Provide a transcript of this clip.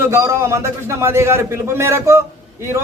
గౌరవ మందకృష్ణ మాదిగ గారి పిలుపు మేరకు ఈ